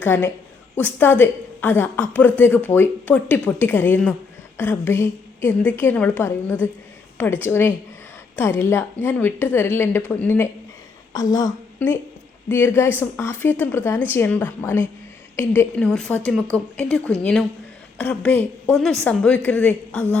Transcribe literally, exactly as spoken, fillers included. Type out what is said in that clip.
ഖാനെ. ഉസ്താദ് അതാ അപ്പുറത്തേക്ക് പോയി പൊട്ടി പൊട്ടി കരയുന്നു. റബ്ബേ, എന്തൊക്കെയാണ് നമ്മൾ പറയുന്നത്? പഠിച്ചോനെ, തരില്ല, ഞാൻ വിട്ടു തരില്ല എന്റെ പൊന്നിനെ. അല്ലാ, നീ ദീർഘായുസും ആഫിയത്തും പ്രദാനം ചെയ്യണം റഹ്മാനെ. എന്റെ നൂർ ഫാത്തിമക്കും എന്റെ കുഞ്ഞിനും റബ്ബേ ഒന്നും സംഭവിക്കരുതേ അല്ലാ.